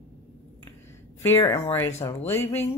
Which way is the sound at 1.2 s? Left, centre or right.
Centre.